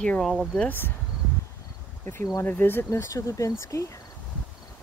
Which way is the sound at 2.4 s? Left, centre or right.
Left.